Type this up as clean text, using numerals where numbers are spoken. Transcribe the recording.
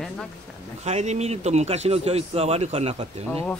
顧みると昔の教育は悪くはなかったよね。